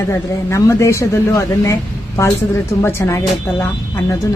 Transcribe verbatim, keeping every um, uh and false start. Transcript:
ಅದಾದ್ರೆ ನಮ್ಮ ದೇಶದಲ್ಲೂ ಅದನ್ನೇ ಪಾಲಿಸಿದ್ರೆ ತುಂಬಾ ಚೆನ್ನಾಗಿರುತ್ತಲ್ಲ ಅನ್ನೋದು.